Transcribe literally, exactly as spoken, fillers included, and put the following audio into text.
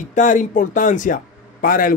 Vital importancia para el